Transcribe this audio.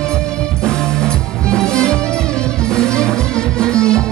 (no speech)